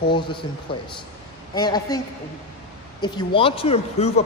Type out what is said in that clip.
Holds this in place. And I think if you want to improve a